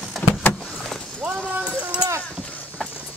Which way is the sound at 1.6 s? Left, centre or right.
Centre.